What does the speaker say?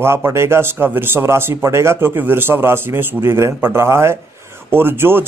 प्रभाव पड़ेगा, इसका वृषभ राशि पड़ेगा, क्योंकि वृषभ राशि में सूर्य ग्रहण पड़ रहा है। और जो